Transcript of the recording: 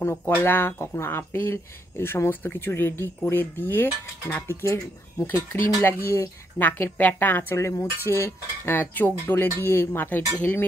কখনো কলা, কখনো আপেল, এই সমস্ত কিছু রেডি করে দিয়ে নাতিকে মুখে ক্রিম লাগিয়ে, নাকের প্যাটা আঁচলে মুছে, চোখ ডলে দিয়ে, মাথায় হেলমেট।